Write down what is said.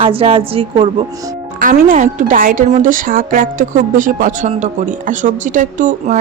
আজরা আজরি করব। আমি না একটু ডায়েটের মধ্যে শাক রাখতে খুব বেশি পছন্দ করি, আর সবজিটা একটু।